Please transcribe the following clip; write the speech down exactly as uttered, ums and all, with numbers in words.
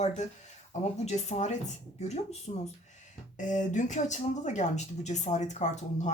Ama bu cesaret, görüyor musunuz? E, dünkü açılımda da gelmişti bu cesaret kartı onun.